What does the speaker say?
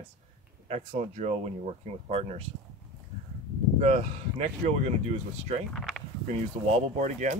Excellent drill when you're working with partners. The next drill we're going to do is with strength. We're going to use the wobble board again.